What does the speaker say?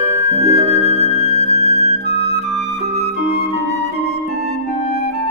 (no speech)